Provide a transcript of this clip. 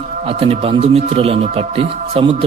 అతని బంధుమిత్రులను పట్టి సముద్ర.